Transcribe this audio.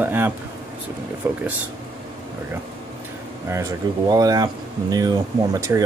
App. So we can get focus. There we go. There's our Google Wallet app, the new, more material.